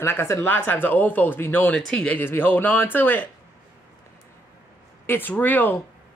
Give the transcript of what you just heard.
And like I said, a lot of times the old folks be knowing the tea. They just be holding on to it. It's real.